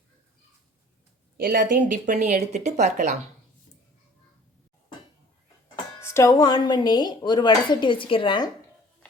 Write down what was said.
எல்லாத்தையும் டிப் பண்ணி எடுத்துட்டு பார்க்கலாம். ஸ்டவ் ஆன் பண்ணி ஒரு வடை சட்டி வச்சுக்கிறேன்.